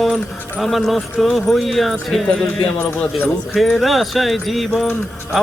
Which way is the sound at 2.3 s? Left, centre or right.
Centre.